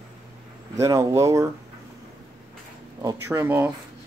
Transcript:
Then I'll trim off.